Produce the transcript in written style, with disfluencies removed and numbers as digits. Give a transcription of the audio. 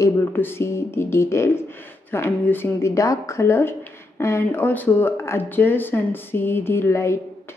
able to see the details. So I'm using the dark color, and also adjust and see the light.